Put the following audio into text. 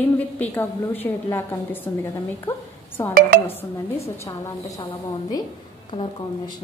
Green with peacock blue shade లా కనిపిస్తుంది కదా మీకు. సో అలాగే వస్తుందండి. సో చాలా అంటే చాలా బాగుంది కలర్ కాంబినేషన్.